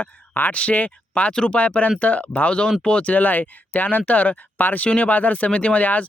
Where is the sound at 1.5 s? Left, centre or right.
Left.